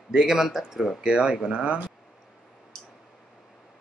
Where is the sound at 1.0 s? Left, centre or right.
Right.